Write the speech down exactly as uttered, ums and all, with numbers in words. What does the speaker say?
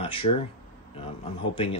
Not sure. Um, I'm hoping